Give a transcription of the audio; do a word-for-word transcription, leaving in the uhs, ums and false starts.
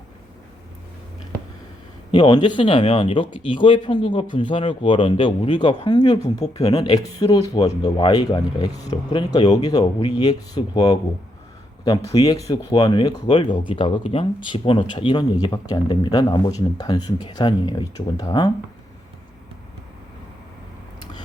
이게 언제 쓰냐면 이렇게 이거의 평균과 분산을 구하라는데 우리가 확률 분포표는 x로 주어준 거야. y가 아니라 x로. 그러니까 여기서 우리 이엑스 구하고 그다음 vx 구한 후에 그걸 여기다가 그냥 집어넣자, 이런 얘기밖에 안 됩니다. 나머지는 단순 계산이에요. 이쪽은 다.